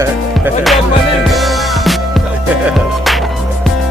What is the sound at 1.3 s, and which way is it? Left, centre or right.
Music, centre.